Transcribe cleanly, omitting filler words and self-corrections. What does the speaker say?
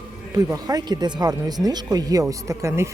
Пиво Хайкі, де з гарною знижкою є ось таке.